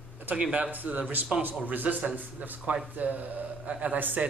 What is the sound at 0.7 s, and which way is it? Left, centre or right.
A man's voice, right.